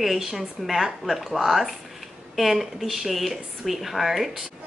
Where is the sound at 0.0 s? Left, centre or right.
Centre.